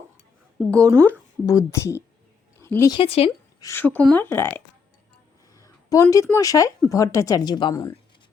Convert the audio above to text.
গরুর বুদ্ধি, লিখেছেন সুকুমার রায়। পণ্ডিত মশাই ভট্টাচার্য বামুন।